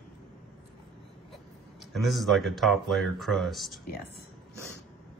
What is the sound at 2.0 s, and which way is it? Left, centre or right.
Speech, centre.